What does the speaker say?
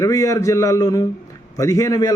26 జిల్లాల్లోనూ 15,000.